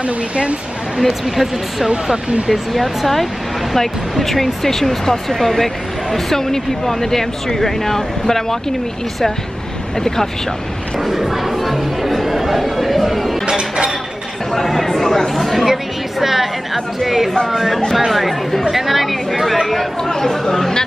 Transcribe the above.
On the weekends, and it's because it's so fucking busy outside. Like, the train station was claustrophobic. There's so many people on the damn street right now. But I'm walking to meet Issa at the coffee shop. I'm giving Issa an update on my life, and then I need to hear about you.